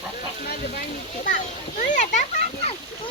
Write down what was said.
Bak böyle de.